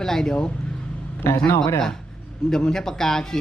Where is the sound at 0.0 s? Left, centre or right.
Centre.